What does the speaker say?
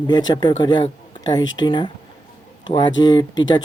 બે ચેપ્ટર કર્યા હતા હિસ્ટ્રીના, તો આજે ત્રીજા.